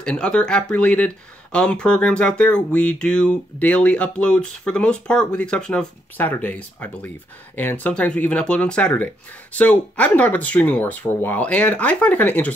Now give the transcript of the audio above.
And other app-related programs out there. We do daily uploads for the most part, with the exception of Saturdays, I believe. And sometimes we even upload on Saturday. So I've been talking about the streaming wars for a while, and I find it kind of interesting.